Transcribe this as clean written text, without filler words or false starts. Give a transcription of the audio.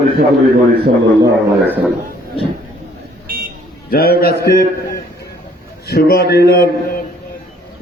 সকলেই বলি সাল্লাল্লাহু আলাইহি সাল্লাম। যাই হোক, আজকে সুঘাট ইউনিয়ন।